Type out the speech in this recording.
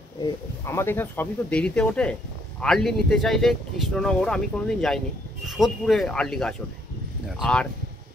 আমাদের এখানে সবই তো দেরিতে ওঠে। আর্লি নিতে চাইলে কৃষ্ণনগর, আমি কোনোদিন যাইনি, সোদপুরে আর্লি গাছ ওঠে। আর